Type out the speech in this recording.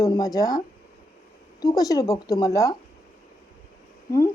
माझ्या, तू कशाला बघतो मला?